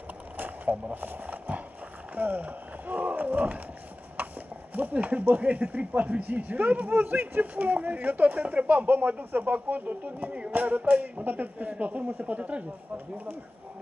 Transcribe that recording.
Hai, bă, lasă. Bă, tu îl băgai de 3, 4, 5 ori. Da, bă, văzui ce pula mea. Eu tot te întrebam, bă, mă duc să fac codul, tu nimic, mi-arătai. Bă, dar pe platformă se poate trage.